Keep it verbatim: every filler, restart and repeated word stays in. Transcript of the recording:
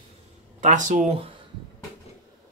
That's all.